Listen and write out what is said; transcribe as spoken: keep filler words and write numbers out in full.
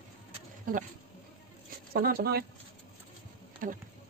Allora, spalmare, spalmare. Allora.